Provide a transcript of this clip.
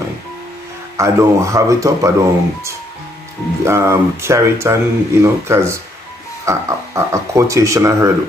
I don't have it up. I don't carry it, and you know, because a quotation I heard.